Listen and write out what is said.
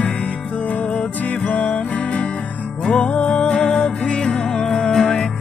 এই তো জীবন অভিনয়।